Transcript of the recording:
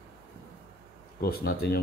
Close natin yung